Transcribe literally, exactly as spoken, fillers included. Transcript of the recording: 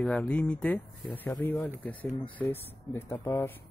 Llega al límite, llega hacia arriba, lo que hacemos es destapar.